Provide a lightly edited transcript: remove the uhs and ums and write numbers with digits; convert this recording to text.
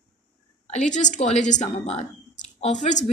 Ali Trust College Islamabad offers.